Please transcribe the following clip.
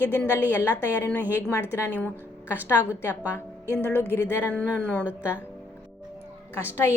ದಿನದಲ್ಲಿ ಎಲ್ಲ ತಯಾರಿನೂ ಹೇಗೆ ಮಾಡ್ತೀರಾ ನೀವು? ಕಷ್ಟ ಆಗುತ್ತೆ ಅಪ್ಪ ಎಂದಳು ಗಿರಿಧರನನ್ನು ನೋಡುತ್ತಾ. ಕಷ್ಟ.